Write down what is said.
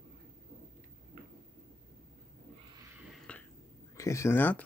Okay, so now